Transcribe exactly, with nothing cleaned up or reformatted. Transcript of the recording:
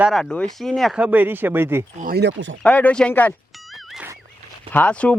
તારા ડોશીને ખબર હશે બધી. હા, એને પૂછો. અરે ડોશી, અંકાલ હાસુ.